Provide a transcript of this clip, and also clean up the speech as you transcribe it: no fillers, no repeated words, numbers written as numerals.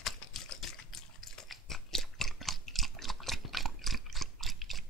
(no speech)